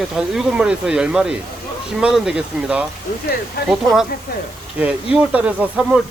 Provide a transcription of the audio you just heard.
한 7마리에서 10마리 10만원 되겠습니다. 요새 살이 보통 한 찼어요. 예, 2월달에서 3월.